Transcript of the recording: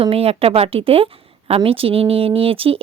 প্রথমেই একটা বাটিতে আমি চিনি নিয়ে নিয়েছি।